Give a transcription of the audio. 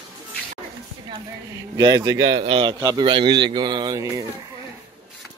Guys, they got copyright music going on in here.